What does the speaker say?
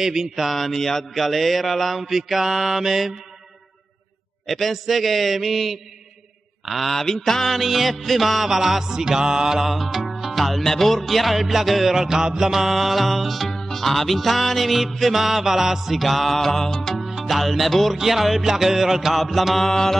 20 ani ëd galera l'han ficame. E pensé che mi a 20 ani i fumava la sigala, dal mè borgh i era ël blagheur, ël cap dla mala. A 20 ani mi fumava la sigala, dal mè borgh i era ël blagheur, ël cap dla mala.